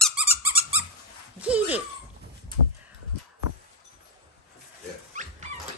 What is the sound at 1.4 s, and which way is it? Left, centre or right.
Speech, centre.